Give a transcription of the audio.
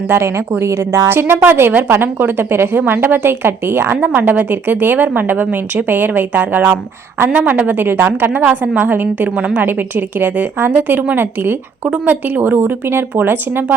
தந்தார் என கூறியிருந்தார். சின்னப்பா தேவர் பணம் கொடுத்த பிறகு மண்டபத்தை கட்டி அந்த மண்டபத்திற்கு தேவர் மண்டபம் என்று பெயர் வைத்தார்களாம். அந்த மண்டபத்தில்தான் கண்ணதாசன் மகளின் திருமணம் நடைபெற்றிருக்கிறது. அந்த திருமணத்தில் குடும்பத்தில் ஒரு உறுப்பினர் போல சின்னப்பா